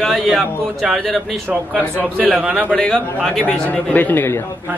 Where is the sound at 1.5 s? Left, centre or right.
Centre.